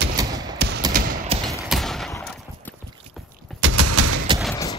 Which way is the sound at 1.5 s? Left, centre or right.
Centre.